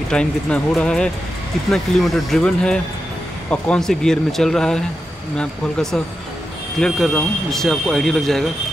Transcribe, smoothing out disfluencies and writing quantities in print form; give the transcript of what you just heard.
Time कितना हो रहा है, कितना किलोमीटर ड्रिवन है और कौन से गियर में चल रहा है। मैं आपको हल्का सा क्लियर कर रहा हूँ जिससे आपको आइडिया लग जाएगा।